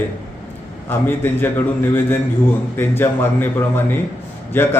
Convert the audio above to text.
आम्ही त्यांच्याकडून निवेदन घेऊन त्यांच्या मागणीप्रमाणे ज्या.